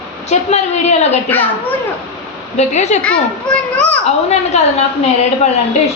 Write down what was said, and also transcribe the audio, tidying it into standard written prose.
చెప్పు మరి వీడియోలో గట్టిగా. గట్టిగా చెప్పు. అవునని కాదు, నాకు నేరేడు పళ్ళు అంటే.